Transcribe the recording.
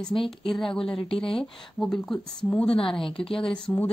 में एक इरेगुलरिटी रहे, वो बिल्कुल स्मूथ ना रहे, क्योंकि अगर स्मूथ।